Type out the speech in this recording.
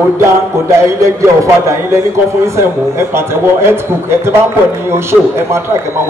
Kò dá, kò dá. Ẹ̀yin lẹ jẹ́ ọ̀fadà, ẹ̀yin lẹ ní kọ́ fún ìsẹ̀mù. Ẹ pàtẹ́wọ́ health book. Ẹ tẹ́ bá ń bọ̀ ní oṣù, ẹ máa track, ẹ máa.